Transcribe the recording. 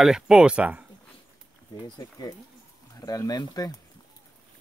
A la esposa. Fíjese que realmente.